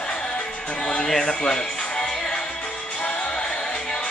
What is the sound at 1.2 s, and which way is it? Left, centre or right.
Music, centre.